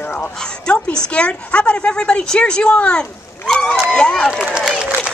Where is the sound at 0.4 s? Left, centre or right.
Centre.